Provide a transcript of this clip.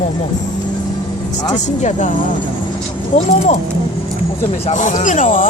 어머. 진짜 신기하다. 어머머. 큰 게 나와.